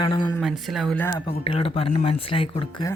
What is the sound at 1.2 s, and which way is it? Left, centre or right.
Speech, centre.